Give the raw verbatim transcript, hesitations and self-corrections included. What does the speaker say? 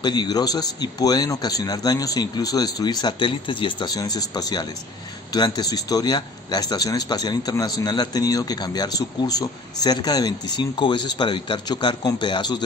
Peligrosas y pueden ocasionar daños e incluso destruir satélites y estaciones espaciales. Durante su historia, la Estación Espacial Internacional ha tenido que cambiar su curso cerca de veinticinco veces para evitar chocar con pedazos de